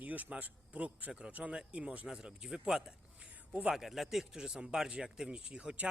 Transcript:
Już masz próg przekroczony i można zrobić wypłatę. Uwaga, dla tych, którzy są bardziej aktywni, czyli chociażby